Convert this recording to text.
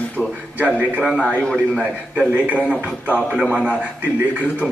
ज्या लेकरांना आई वडील नाही त्या लेकरांना फक्त आपलं माना, ती लेकरं.